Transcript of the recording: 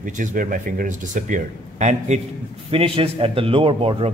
which is where my finger has disappeared. And it finishes at the lower border of